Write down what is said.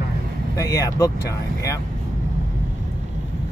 But yeah, book time, yep.